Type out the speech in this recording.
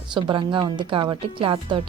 శుభ్రంగా ఉంది కాబట్టి క్లాత్ తోటి.